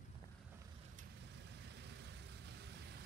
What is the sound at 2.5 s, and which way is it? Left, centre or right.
Vehicle, right.